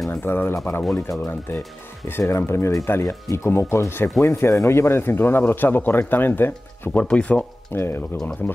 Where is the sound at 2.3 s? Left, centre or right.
Left.